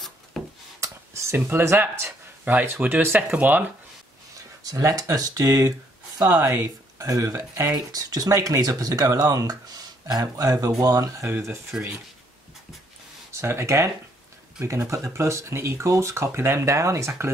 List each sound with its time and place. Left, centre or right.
0.3 s a sound: centre
0.7 s a sound: right
2.4 s speech: right
4.6 s speech: right
6.4 s speech: right
7.0 s speech: right
7.7 s speech: right
11.2 s speech: right
13.3 s speech: right